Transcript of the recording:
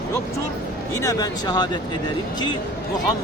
Yoktur. Yine ben şehadet ederim ki Muhammed.